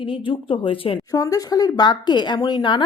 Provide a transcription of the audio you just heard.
তিনি যুক্ত হয়েছেন। সন্দেশখালীর বাঘকে এমনই নানা।